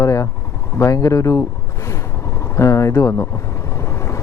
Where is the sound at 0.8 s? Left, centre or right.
Left.